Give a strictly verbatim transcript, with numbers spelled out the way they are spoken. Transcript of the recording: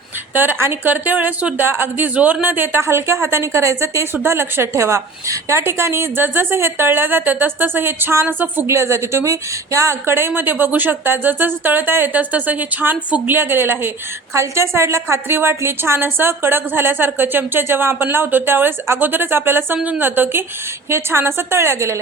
तर आणि करते वेळेस सुद्धा अगदी जोर न देता हलक्या हाताने करायचं, ते सुद्धा लक्षात ठेवा. या ठिकाणी जसजसं हे तळल्या जातं तसं तसं हे छान असं फुगल्या जाते. तुम्ही या कढईमध्ये बघू शकता, जसजसं तळत आहे तसं तसं हे छान फुगल्या गेलेलं आहे. खालच्या साईडला खात्री वाटली छान असं कडक झाल्यासारखं, चमचा जेव्हा आपण लावतो त्यावेळेस अगोदरच आपल्याला समजून जातं की हे छान असं तळल्या गेलेलं आहे.